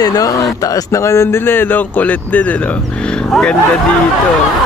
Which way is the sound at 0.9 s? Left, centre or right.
Left.